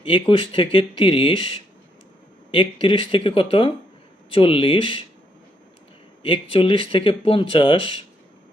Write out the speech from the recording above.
21 থেকে 30, 31 থেকে কত? 40, 41 থেকে 50।